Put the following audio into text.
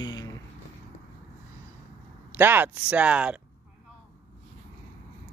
That's sad.